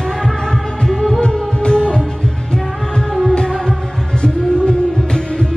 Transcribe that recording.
Aku.